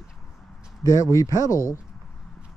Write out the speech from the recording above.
that we pedal.